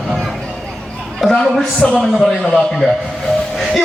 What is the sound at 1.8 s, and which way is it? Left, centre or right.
Speech, centre.